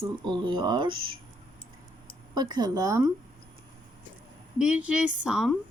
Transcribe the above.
Oluyor? Bakalım. Bir ressam.